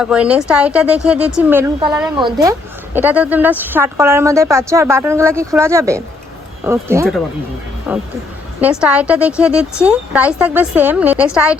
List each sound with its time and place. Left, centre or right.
0.0 s a woman's voice: centre